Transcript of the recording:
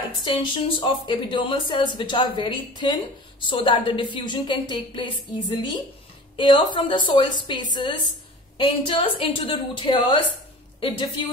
Extensions of epidermal cells which are very thin so that the diffusion can take place easily. Air from the soil spaces enters into the root hairs. It diffuses.